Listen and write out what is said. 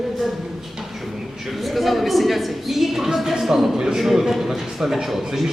Чому? Через Сказали виселяться. Її Якісь підстави пояснили, на підставі чого? Це.